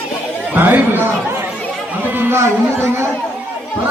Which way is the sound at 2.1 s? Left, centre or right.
Right.